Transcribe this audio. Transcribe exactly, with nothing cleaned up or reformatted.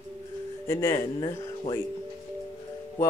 And then, wait. Well,